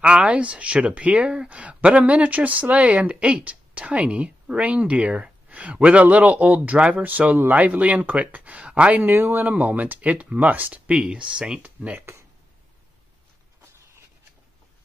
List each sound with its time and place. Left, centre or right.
0.0 s speech: centre
9.1 s speech: right